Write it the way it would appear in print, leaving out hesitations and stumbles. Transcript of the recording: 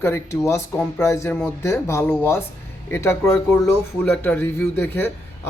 একটি ওয়াচ, কম প্রাইসের মধ্যে ভালো ওয়াচ। এটা ক্রয় করলেও ফুল একটা রিভিউ দেখে।